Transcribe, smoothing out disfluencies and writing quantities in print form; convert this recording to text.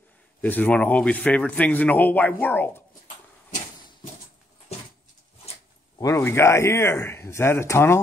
This is one of Hobie's favorite things in the whole wide world. What do we got here? Is that a tunnel?